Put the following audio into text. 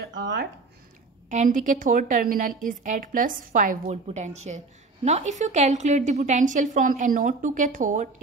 R and the cathode terminal is at plus 5 volt potential. Now if you calculate the potential from anode to cathode,